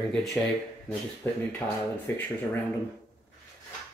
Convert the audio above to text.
In good shape, and they just put new tile and fixtures around them.